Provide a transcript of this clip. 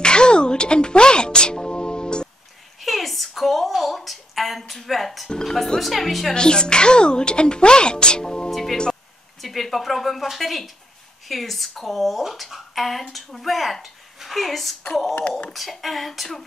Cold and wet. He's cold and wet. Послушаем еще раз. He's cold and wet. Теперь попробуем повторить. He's cold and wet. He's cold and